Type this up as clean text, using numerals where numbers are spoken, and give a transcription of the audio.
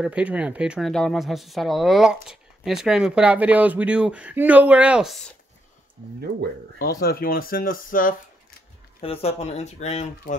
Patreon. Patreon, $1 a month helps us out a lot. Instagram, we put out videos we do nowhere else. Nowhere. Also, if you want to send us stuff, hit us up on Instagram.